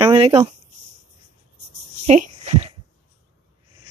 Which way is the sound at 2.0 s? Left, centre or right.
Right.